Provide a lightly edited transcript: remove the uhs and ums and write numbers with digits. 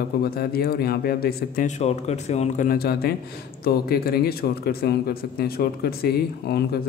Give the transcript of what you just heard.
आपको बता दिया। और यहाँ पे आप देख सकते हैं शॉर्टकट से ऑन करना चाहते हैं तो ओके करेंगे, शॉर्टकट से ऑन कर सकते हैं, शॉर्टकट से ही ऑन कर।